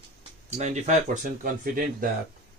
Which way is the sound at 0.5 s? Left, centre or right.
Right.